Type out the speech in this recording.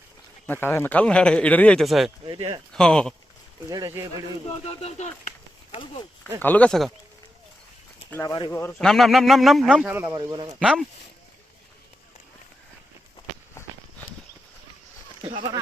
না কালো না, কালো না, এটা রিয়ে আইতেছে। ও কালো গেছে গা। নাম নাম নাম নাম নাম নাম নাম।